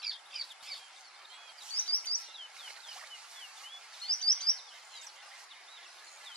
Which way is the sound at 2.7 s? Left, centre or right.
Centre.